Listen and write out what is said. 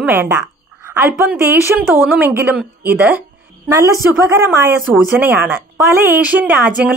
വേണ്ട. അല്പം ദേഷ്യം തോന്നുമെങ്കിലും ഇത് നല്ല ശുഭകരമായ സൂചനയാണ്. പല ഏഷ്യൻ രാജ്യങ്ങളിലും.